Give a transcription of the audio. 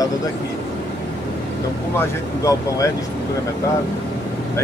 Daqui. Então, como a gente no galpão é de estrutura metálica,